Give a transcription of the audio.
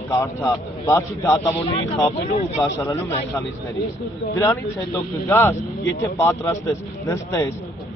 Կարդա, բացի դատավորներին խաբելու ու կաշառելու մեխանիզմներից։ Դրանից հետո կգաս, եթե պատրաստ ես, նստես։